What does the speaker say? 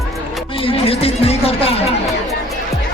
વ્યતીત નહીં કરતા.